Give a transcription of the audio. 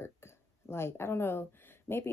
Like, I don't know, maybe.